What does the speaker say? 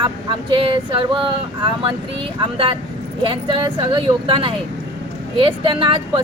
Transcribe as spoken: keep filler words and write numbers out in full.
आमचे सर्व आ, मंत्री, आमदार यांचं सगळं योगदान आहे. हेच त्यांना आज.